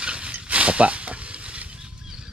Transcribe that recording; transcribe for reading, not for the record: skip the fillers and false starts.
Kapa.